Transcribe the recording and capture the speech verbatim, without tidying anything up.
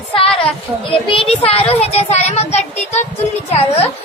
Sir, ఇది PT sir, HM sir ఏమో గడ్డితో దున్నిచ్చారు.